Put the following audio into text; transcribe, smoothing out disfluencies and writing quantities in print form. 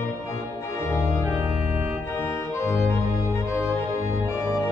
(no speech)